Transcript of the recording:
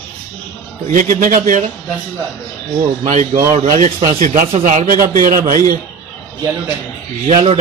तो ये कितने का पेयर है? 10,000। ओ my God, very expensive. 10,000 रुपये का पेयर है भाई ये। Yellow diamond. Yellow.